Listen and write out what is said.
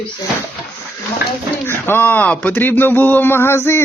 В магазин. А, потрібно було в магазин.